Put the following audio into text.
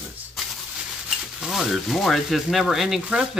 Oh, there's more. It's just never-ending Christmas.